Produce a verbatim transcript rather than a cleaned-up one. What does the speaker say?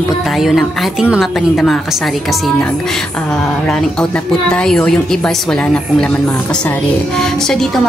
Po tayo ng ating mga paninda, mga kasari, kasi nag uh, running out na po tayo. Yung iba is wala na pong laman, mga kasari. So dito.